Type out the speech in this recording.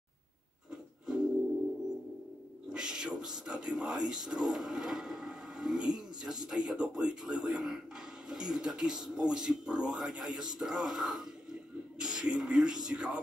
Щоб стати майстром, ніндзя стає допитливим і в такий спосіб проганяє страх. Чим більш цікаво.